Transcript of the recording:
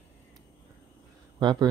Rapper.